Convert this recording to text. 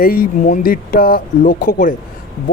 এই মন্দিরটা লক্ষ্য করে।